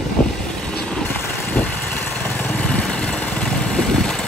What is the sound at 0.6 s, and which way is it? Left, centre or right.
Vehicle, centre.